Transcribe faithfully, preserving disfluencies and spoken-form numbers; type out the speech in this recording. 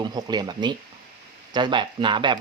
มหกเหลี่ยมแบบนี้ จะแบบหนาแบบ